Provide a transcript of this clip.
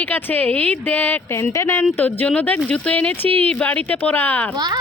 ঠিক আছে, এই দেখ, টেন টেন, তোর জন্য দেখ জুতো এনেছি বাড়িতে পরার।